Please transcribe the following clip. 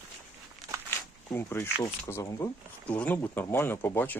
Кум прийшов, сказав: "Ну, должно бути нормально, побачиш".